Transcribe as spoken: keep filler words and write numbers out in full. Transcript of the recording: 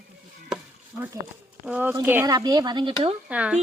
Okay. கொஞ்ச நேரம் அப்படியே வதங்கட்டும்.